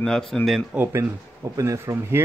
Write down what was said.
Knobs and then open it from here.